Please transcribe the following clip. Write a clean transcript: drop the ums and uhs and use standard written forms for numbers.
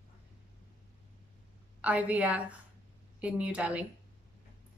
IVF in New Delhi.